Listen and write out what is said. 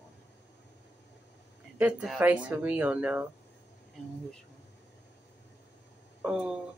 That's the face for me on now. And which one?